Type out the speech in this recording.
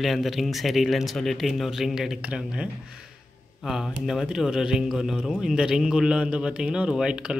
அந்த ரிங் சரியில்லைன்னு சொல்லிட்டு இன்னொரு ரிங் எடுக்கிறாங்க. இந்த மாதிரி ஒரு ரிங் ஒன்று வரும். இந்த ரிங் உள்ளே வந்து பார்த்திங்கன்னா ஒரு ஒயிட் கலர்.